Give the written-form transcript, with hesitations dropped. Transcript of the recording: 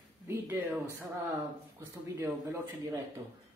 Video sarà questo video veloce e diretto.